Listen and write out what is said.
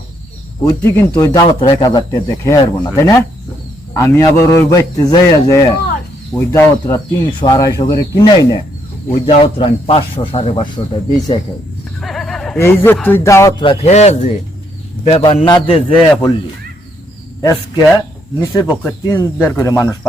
ওইটি কিন্তু ওই দাওয়াতরা 1000 টাকা দিয়ে খেয়ে পারবো না, তাই না? আমি আবার ওই বাড়িতে যাইয়া যে ওই দাওয়াতরা 300-250 করে কিনাই না, ওই দাওয়াতরা আমি 500-550 টাকা বেচে খাই। এই যে তুই দাওয়াতরা খেয়ে যে ব্যাপার না দে যে পড়লি, আজকে নিচের পক্ষে তিনবার করে মানুষ।